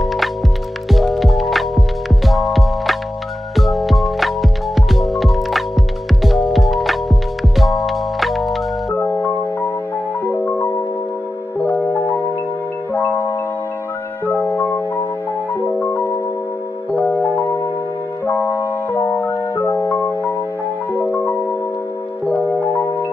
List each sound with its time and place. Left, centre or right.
0.0 s music: centre
8.9 s music: left
11.8 s marimba: left
14.2 s music: left
17.4 s music: left
21.0 s music: left
22.7 s music: left